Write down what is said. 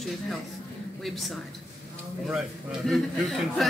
Of Health website. All right. Who can find